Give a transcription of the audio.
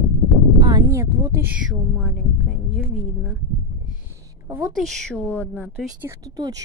А, нет, вот еще маленькая, ее видно. А вот еще одна. То есть их тут очень.